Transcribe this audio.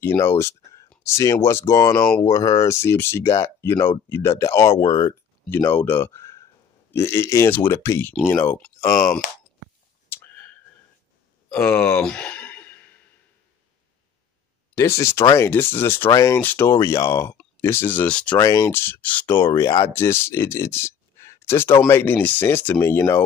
You know, seeing what's going on with her, see if she got, you know, the R word, you know, it ends with a P, you know. This is strange. This is a strange story, y'all. This is a strange story. It just don't make any sense to me, you know.